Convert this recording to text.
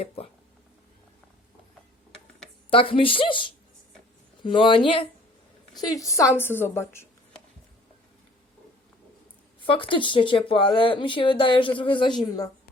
Ciepła. Tak myślisz? No a nie. Idź sam se zobacz. Faktycznie ciepła, ale mi się wydaje, że trochę za zimna.